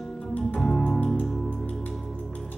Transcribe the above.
(no speech)